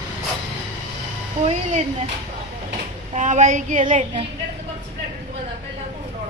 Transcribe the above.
പോയില്ലേ ഇന്ന്? ആ വൈകിയല്ലേ ഇന്ന്?